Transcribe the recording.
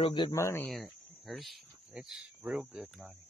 Real good money in it. It's real good money.